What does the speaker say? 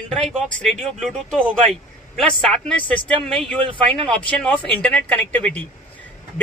Drive, aux, radio, Bluetooth तो होगा ही, plus साथ में सिस्टम में you will find an option of internet connectivity.